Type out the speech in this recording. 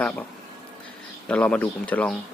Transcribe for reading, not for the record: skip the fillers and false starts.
าพเอาเดี๋ยวเรามาดูผมจะลอง